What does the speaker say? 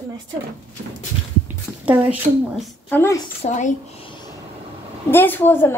A mess too. The restroom was a mess, so this was a mess.